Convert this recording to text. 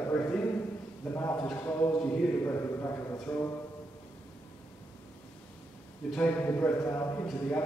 Breath in, the mouth is closed, you hear the breath at the back of the throat. You're taking the breath down into the